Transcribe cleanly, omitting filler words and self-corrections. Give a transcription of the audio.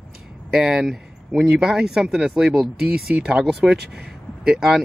And when you buy something that's labeled DC toggle switch, on